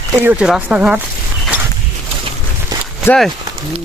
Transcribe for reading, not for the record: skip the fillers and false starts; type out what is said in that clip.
এই হচ্ছে রাস্তাঘাট। যায়।